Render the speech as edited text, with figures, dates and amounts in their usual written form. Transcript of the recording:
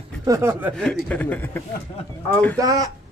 او دا.